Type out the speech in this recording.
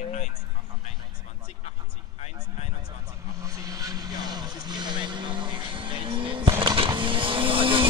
1:21,80, 1:21,80. Ja, das ist im Moment noch die schnellste Zeit.